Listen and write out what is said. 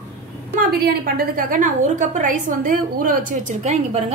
குருமா பிரியாணி பண்ணுறதுக்காக நான் 1 cup rice வந்து ஊற வச்சு வச்சிருக்கேன். இங்கே பாருங்க.